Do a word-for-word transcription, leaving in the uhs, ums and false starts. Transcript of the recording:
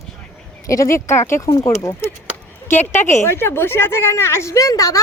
এটা দিয়ে কাকে খুন করব? কেকটাকে? ওইটা বসে আছে কেন? আসবেন দাদা।